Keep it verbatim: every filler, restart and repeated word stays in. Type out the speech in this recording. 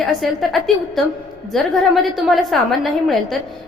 असेल तर अतिउत्तम. जर घरामध्ये तुम्हाला सामान नाही मिळेल तर.